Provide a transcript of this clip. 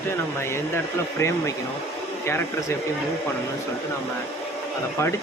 நம்ம எந்த இடத்துல ஃப்ரேம் வைக்கணும், கேரக்டர்ஸ் எப்படி மூவ் பண்ணணும்னு சொல்லிட்டு நம்ம அதை.